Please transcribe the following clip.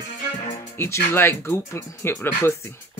Eat you like goop, hit with a pussy.